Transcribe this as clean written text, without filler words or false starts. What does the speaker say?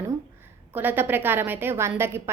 కొలత ప్రకారం అయితే 100కి.